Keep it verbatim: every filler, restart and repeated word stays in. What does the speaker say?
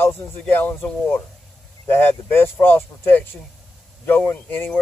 Thousands of gallons of water to have the best frost protection going anywhere.